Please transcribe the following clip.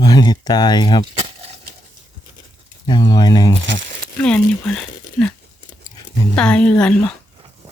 อันนี้ตายครับ ยังหน่วยหนึ่งครับ แม่นอยู่บ่นะ น่ะ ตายคือกันบ่